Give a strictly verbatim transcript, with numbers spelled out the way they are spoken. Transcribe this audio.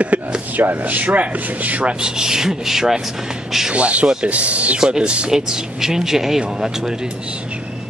It's dry, man. Shrek. Schweppes. Shreks. Schweppes. Schweppes. It's, it's, it's ginger ale. That's what it is.